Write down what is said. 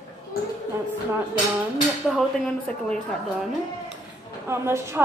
That's not done. The whole thing on the second layer is not done. Let's try.